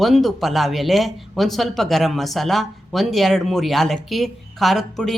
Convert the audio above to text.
ಒಂದು ಪಲಾವ್ ಎಲೆ, ಒಂದು ಸ್ವಲ್ಪ ಗರಂ ಮಸಾಲ, ಒಂದು 2-3 ಏಲಕ್ಕಿ, ಖಾರದ ಪುಡಿ.